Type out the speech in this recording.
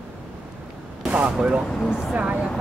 发回咯。你傻呀？